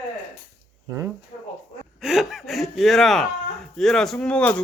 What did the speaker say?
응? 별거 없고요. 얘라, 숙모가.